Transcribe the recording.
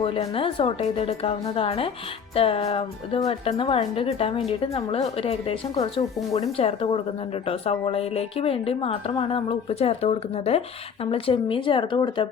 പോലെ ഒന്ന് സോട്ട് ചെയ്തെടുക്കാവുന്നതാണ്. ഇത് പെട്ടെന്ന് വഴണ്ട് കിട്ടാൻ വേണ്ടിയിട്ട് നമ്മൾ ഒരു ഏകദേശം കുറച്ച് ഉപ്പും കൂടിയും ചേർത്ത് കൊടുക്കുന്നുണ്ട് കേട്ടോ. സവോളയിലേക്ക് വേണ്ടി മാത്രമാണ് നമ്മൾ ഉപ്പ് ചേർത്ത് കൊടുക്കുന്നത്. നമ്മൾ ചെമ്മീൻ ചേർത്ത് കൊടുത്ത.